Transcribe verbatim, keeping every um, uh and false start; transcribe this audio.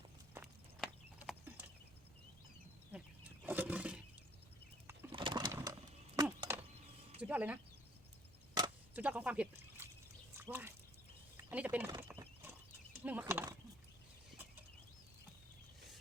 อืม สุดยอดเลยนะ สุดยอดของความเผ็ด ว้าย อันนี้จะเป็น นึ่งมะเขือ